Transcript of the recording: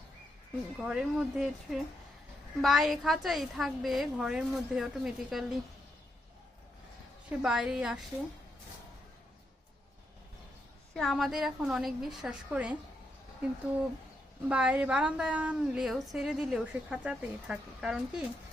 ঘরের মধ্যে সে বাইরে খাঁচাই থাকবে, ঘরের মধ্যে অটোমেটিক্যালি সে বাইরেই আসে। সে আমাদের এখন অনেক বিশ্বাস করে, কিন্তু বাইরে বারান্দায় আনলেও ছেড়ে দিলেও সে খাঁচাতেই থাকে। কারণ কি,